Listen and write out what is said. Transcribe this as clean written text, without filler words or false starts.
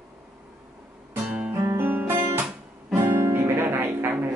D minor 9 อีกครั้งหนึ่ง